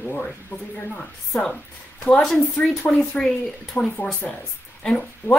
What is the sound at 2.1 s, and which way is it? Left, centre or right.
Speech, centre.